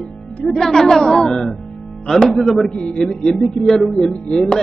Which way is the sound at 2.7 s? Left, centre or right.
Left.